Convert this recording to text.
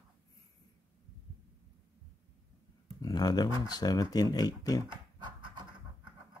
Another one, 17, 18.